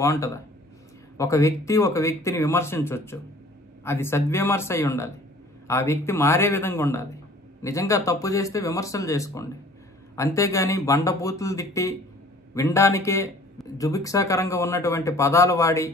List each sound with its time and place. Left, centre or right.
0.0 s speech: centre